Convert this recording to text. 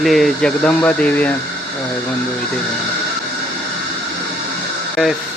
ಇಲ್ಲಿ ಜಗದಂಬ ದೇವಿಯ ಒಂದು ಇದೆ.